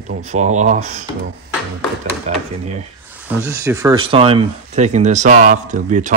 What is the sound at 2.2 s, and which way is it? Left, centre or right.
Speech, right.